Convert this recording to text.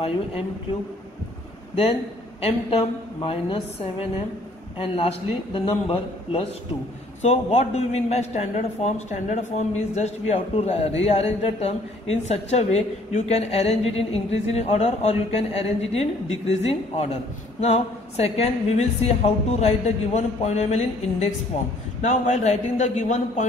5m cube, then m term minus 7m, and lastly the number plus 2. So what do we mean by standard form? Standard form means just we have to rearrange the term in such a way you can arrange it in increasing order or you can arrange it in decreasing order. Now second, we will see how to write the given polynomial in index form. Now while writing the given